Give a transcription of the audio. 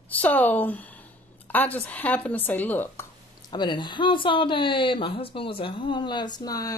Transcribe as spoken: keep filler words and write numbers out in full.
So I just happened to say, look, I've been in the house all day. My husband was at home last night.